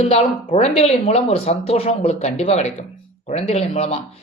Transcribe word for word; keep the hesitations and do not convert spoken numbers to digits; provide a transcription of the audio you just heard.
இருந்தாலும் குழந்தைகளின் மூலம் ஒரு சந்தோஷம் உங்களுக்கு கண்டிப்பாக கிடைக்கும். குழந்தைகளின் மூலமாக.